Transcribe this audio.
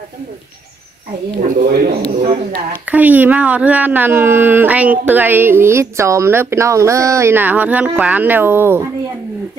Khay ꞌmá ꞌhọt ꞌhướn ꞌnặn anh Tươi ꞌí chom ꞌnớ ꞌpi ꞌnọng ꞌnớ, ꞌnị nả ꞌhọt ꞌhướn quán ꞌlẹo.